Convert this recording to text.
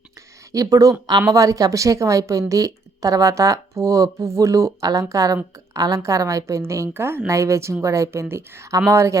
ఇప్పుడు అమ్మవారికి అభిషేకం అయిపోయింది. తర్వాత పువ్వులు అలంకారం అయిపోయింది. ఇంకా నైవేద్యం కూడా అయిపోయింది. అమ్మవారికి.